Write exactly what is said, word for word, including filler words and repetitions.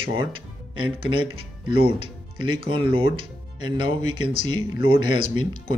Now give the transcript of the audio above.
Short and connect load. Click on load, and now we can see load has been connected.